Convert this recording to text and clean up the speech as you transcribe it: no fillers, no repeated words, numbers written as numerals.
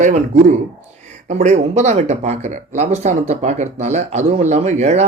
குரு நம்முடைய 9ஆம் வீட்டை பார்க்குறார். லாபஸ்தானத்தை பார்க்கறதுனால, அதுவும் இல்லாமல் 7ஆம்